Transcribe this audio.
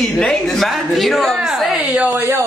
Thanks, Matthew. You know what I'm saying? Yo,